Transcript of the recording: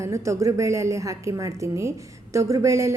ನಾನು ತೊಗರಿಬೇಳೆಯಲ್ಲಿ ಹಾಕಿ ಮಾಡ್ತೀನಿ. ತೊಗರಿಬೇಳೆಯಲ್ಲಿ.